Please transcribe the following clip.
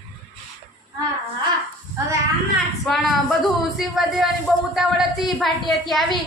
હા, હવે આમાં જ. પણ બધું સીવવા દેવાની બહુ ઉતાવળ હતી. ભાટિયાથી આવી.